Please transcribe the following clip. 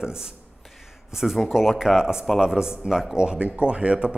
Vocês vão colocar as palavras na ordem correta.